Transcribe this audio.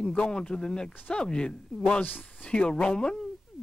Go on to the next subject. Was he a Roman?